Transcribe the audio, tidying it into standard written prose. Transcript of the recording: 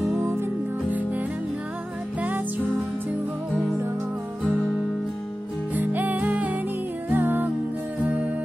Moving on, and I'm not that strong to hold on any longer.